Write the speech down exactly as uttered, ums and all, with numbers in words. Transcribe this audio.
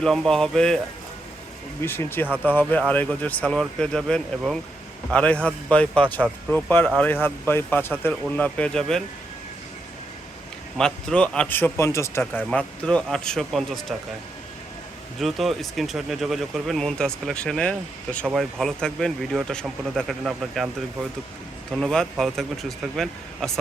লম্বা হবে, বিশ ইঞ্চি হাতা হবে, আড়াই গজের সালোয়ার পেয়ে যাবেন এবং আড়াই হাত বাই পাঁচ হাত, প্রপার আড়াই হাত বাই পাঁচ হাতের ওড়না পেয়ে যাবেন মাত্র আটশো পঞ্চাশ টাকায়, মাত্র আটশো পঞ্চাশ টাকায়। দ্রুত স্ক্রিনশট নিয়ে যোগাযোগ করবেন মুমতাজ কালেকশনে। তো সবাই ভালো থাকবেন। ভিডিওটা সম্পূর্ণ দেখার জন্য আপনাকে আন্তরিকভাবে ধন্যবাদ। ভালো থাকবেন, সুস্থ থাকবেন। আসসালাম।